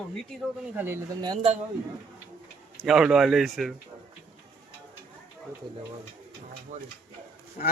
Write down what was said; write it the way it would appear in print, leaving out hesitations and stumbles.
વીટી તો તમે ખાલી, એટલે તમને અંદાજ આવી જાય. આવડો આ લે છે.